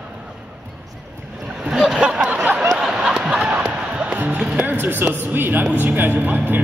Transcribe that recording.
Your parents are so sweet. I wish you guys were my parents.